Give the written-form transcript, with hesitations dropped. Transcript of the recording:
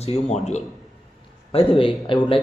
MCU module. By the way, I would like